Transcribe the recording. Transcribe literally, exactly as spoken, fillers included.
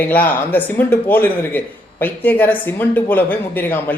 சரிங்களா? அந்த சிமெண்ட் போல் இருந்திருக்கு. பைத்தியக்கார சிமெண்ட் போல போய் முட்டிருக்கான்.